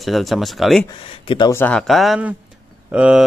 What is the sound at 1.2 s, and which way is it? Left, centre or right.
Speech, centre.